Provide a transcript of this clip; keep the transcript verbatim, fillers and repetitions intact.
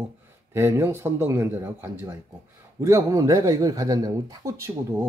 대명 선덕여왕제라고 관지가 있고, 우리가 보면 내가 이걸 가졌냐면 우리 타고치고도.